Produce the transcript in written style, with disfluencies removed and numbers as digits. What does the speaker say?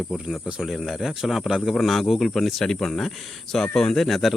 போட்டிருந்தப்போ சொல்லியிருந்தார். ஆக்சுவலாக அப்புறம் அதுக்கப்புறம் நான் கூகுள் பண்ணி ஸ்டடி பண்ணேன். ஸோ அப்போ வந்து.